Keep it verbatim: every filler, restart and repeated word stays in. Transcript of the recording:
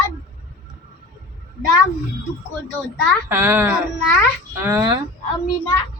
दात दुखत होता. हा. तर ना हा. आम्ही ना.